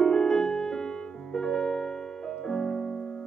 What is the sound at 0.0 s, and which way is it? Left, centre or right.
Music, left.